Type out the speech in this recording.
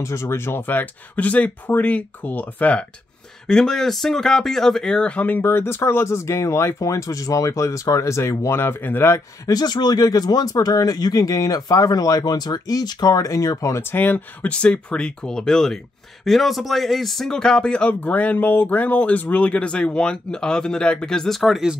Monster's original effect, which is a pretty cool effect. We can play a single copy of Air Hummingbird. This card lets us gain life points, which is why we play this card as a one-of in the deck. And it's just really good because once per turn, you can gain 500 life points for each card in your opponent's hand, which is a pretty cool ability. We can also play a single copy of Grand Mole. Grand Mole is really good as a one-of in the deck because this card is